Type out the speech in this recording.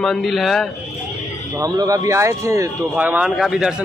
मंदिर है। तो हम लोग अभी आए थे तो भगवान का भी दर्शन।